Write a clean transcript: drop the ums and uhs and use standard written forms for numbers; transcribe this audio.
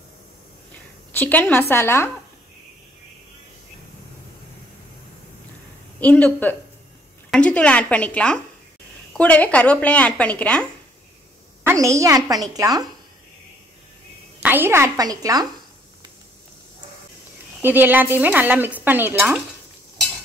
Chicken masala, இந்துப்பு, மஞ்சத்தூள் add பண்ணிக்கலாம். கூடவே கருவேப்பிலையும் ஆட் பண்ணிக்கிறேன். நெய் ஆட் பண்ணிக்கலாம். தயிர் ஆட் பண்ணிக்கலாம். இது எல்லாத்தையுமே நல்லா மிக்ஸ் பண்ணிடலாம்.